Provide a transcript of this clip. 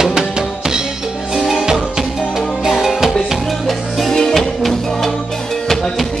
Una noche de copas, una noche loca, beso tras beso se de tu boca. Machete.